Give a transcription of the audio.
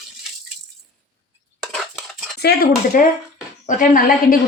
சேர்த்து கொடுத்துட்டு ஒரு டைம் நல்லா கிண்டி.